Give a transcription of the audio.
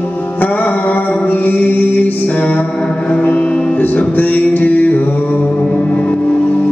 On the side, there's something to hold.